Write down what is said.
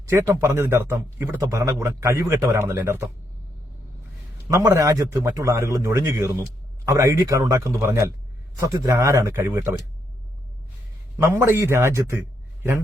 ചേട്ടൻ പറഞ്ഞതിന്റെ അർത്ഥം ഇവിടുത്തെ ഭരണകൂടം കഴിവുകെട്ടവരാണെന്നല്ലേ എന്റെ അർത്ഥം. നമ്മുടെ രാജ്യത്ത് മറ്റുള്ള ആളുകൾ നുഴഞ്ഞു കയറുന്നു, അവർ ID card ഉണ്ടാക്കുന്നു പറഞ്ഞാൽ സത്യത്തിൽ ആരാണ് കഴിവുകെട്ടവർ? നമ്മുടെ ഈ രാജ്യത്ത്.